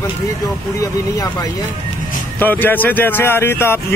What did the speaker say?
थी जो पूरी अभी नहीं आ पाई है। तो जैसे जैसे आ रही तो आप।